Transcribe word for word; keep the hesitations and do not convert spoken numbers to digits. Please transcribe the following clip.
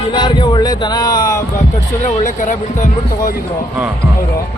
ಕಿಲಾರ್ಗೆ ಒಳ್ಳೆ ದನ ಬ- ಕಟ್ಸಿದ್ರೆ ಒಳ್ಳೆ ಕರ ಬೀಳ್ತವೆ ಅಂದ್ಬಿಟ್ಟು ತಗೋಗಿದ್ರು ಹಾಂ ಹಾಂ ಅವರು.